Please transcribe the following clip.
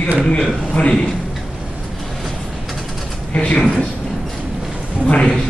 기간 중에 북한이 핵실험을 했습니다. 북한이 핵실험.